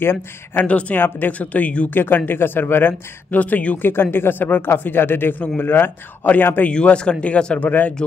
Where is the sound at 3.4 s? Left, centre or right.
Left.